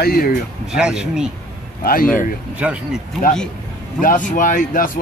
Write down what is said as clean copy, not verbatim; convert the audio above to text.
I hear you. Judge me. I hear you. Judge me. That's why.